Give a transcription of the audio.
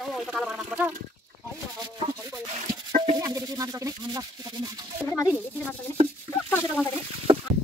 कालो भएर मासु पर्छ। हामीले मासु सकिने। माथि।